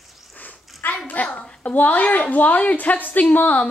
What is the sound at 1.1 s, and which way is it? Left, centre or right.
A child's voice, left.